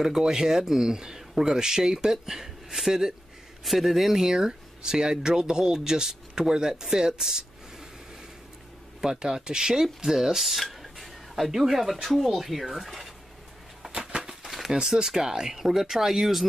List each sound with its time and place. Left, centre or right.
0.0 s speech: centre
3.6 s speech: centre
4.2 s speech: centre
9.0 s speech: centre
13.9 s a sound: right
14.4 s speech: centre